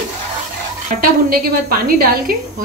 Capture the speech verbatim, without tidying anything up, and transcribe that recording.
आटा भुनने के बाद पानी डाल के।